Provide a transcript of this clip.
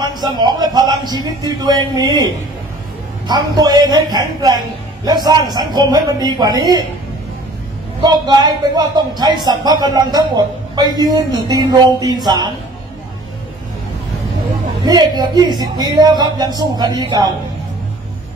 มันสมองและพลังชีวิตที่ตัวเองมี ทำตัวเองให้แข็งแกร่งและสร้างสังคมให้มันดีกว่านี้ ก็กลายเป็นว่าต้องใช้สรรพกำลังทั้งหมดไปยืนอยู่ตีนโรงตีนศาล นี่เกือบ20 ปีแล้วครับยังสู้คดีเก่า